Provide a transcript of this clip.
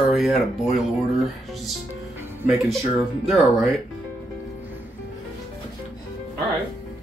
Already had a boil order, just making sure they're all right. All right.